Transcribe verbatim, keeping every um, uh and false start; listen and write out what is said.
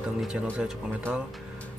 Datang di channel saya Cupang Metal.